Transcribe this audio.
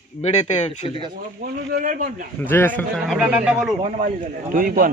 বেড়েতে ছিল। আপনার নামটা বলুন। তুই বল।